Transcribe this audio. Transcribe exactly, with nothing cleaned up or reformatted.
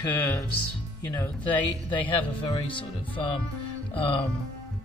Curves, you know, they they have a very sort of um, um,